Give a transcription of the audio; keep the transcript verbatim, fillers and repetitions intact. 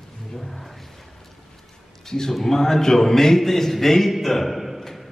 Precies op maat, joh. Meten is weten.